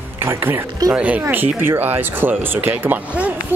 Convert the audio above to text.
Come on, come here. All right, hey, keep your eyes closed, okay? Come on.